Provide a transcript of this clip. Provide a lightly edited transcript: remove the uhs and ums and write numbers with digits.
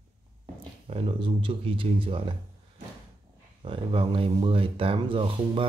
Đấy, nội dung trước khi chỉnh sửa này. Đấy, vào ngày 18 giờ 03.